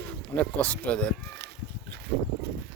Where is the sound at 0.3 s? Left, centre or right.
Left.